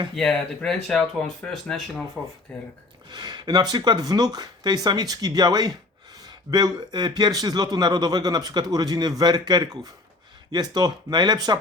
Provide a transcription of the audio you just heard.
Yeah, the grandchild won first national for Verkerk. Na przykład wnuk tej samiczki białej był pierwszy z lotu narodowego, na przykład urodziny Verkerków. Jest to najlepsza.